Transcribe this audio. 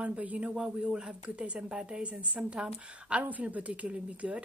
But you know what? We all have good days and bad days, and sometimes I don't feel particularly good.